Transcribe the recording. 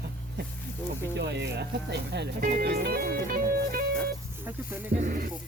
ของพี่จ้อยเองเหรอใส่ได้เลย ถ้าชุดเสือนี่ผม